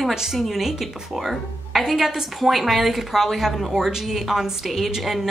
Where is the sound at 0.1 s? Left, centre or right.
Centre.